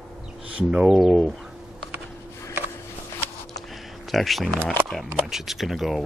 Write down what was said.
Snow. It's actually not that much. It's going to go